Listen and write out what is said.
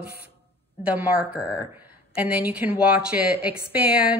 the marker. And then you can watch it expand.